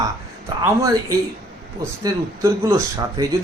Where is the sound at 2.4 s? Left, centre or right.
Centre.